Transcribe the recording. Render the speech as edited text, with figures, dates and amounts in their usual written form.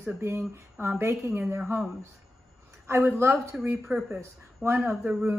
Of baking in their homes. I would love to repurpose one of the rooms.